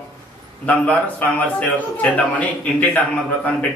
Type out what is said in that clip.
దాని ద్వారా స్వామివారి సేవ చేద్దామని ఇంటింటి హనుమత్ వ్రతాన్ని పెట్టి.